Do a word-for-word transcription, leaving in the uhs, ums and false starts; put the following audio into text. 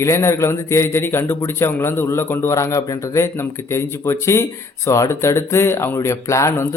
இளைஞர்களை வந்து தேடி தேடி கண்டுபிடிச்சி அவங்கள வந்து உள்ளே கொண்டு வராங்க அப்படின்றதே நமக்கு தெரிஞ்சு போச்சு. ஸோ அடுத்தடுத்து அவங்களுடைய பிளான் வந்து.